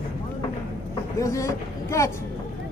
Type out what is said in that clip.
There's a catch.